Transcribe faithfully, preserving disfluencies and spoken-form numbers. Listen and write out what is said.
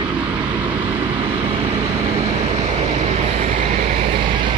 (no speech)